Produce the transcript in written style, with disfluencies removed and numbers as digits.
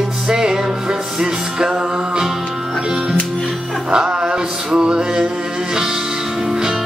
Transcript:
In San Francisco, I was foolish.